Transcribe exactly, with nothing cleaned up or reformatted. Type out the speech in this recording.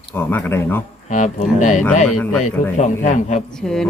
พ่อมากก็ได้เนาะ ครับผมได้ได้ได้ทุกช่องทางครับ เชิญ